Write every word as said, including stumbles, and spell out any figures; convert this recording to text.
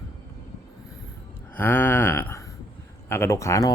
ห้า อ่ะกระดกขาหน่อย